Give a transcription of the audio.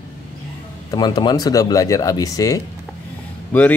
Teman-teman sudah belajar ABC. Beri.